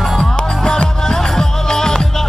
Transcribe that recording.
Ankara'nın bağlarına.